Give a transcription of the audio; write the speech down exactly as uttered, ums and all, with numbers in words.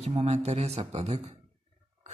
Momentleri hesapladık.